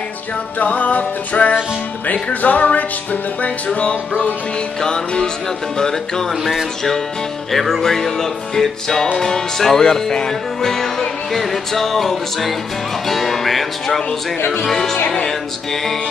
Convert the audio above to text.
Jumped off the track. The bankers are rich, but the banks are all broke. The economy's nothing but a con man's joke. Everywhere you look, it's all the same. Oh, we got a fan. Everywhere you look, and it's all the same. A poor man's troubles in a rich man's game.